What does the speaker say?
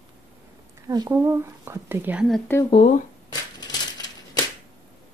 하고 겉뜨기 하나 뜨고.